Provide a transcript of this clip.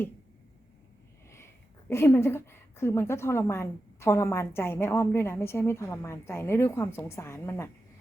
มันก็คือมันก็ทรมานทรมานใจแม่อ้อมด้วยนะ ไม่ใช่ไม่ทรมานใจในด้วยความสงสารมันอะ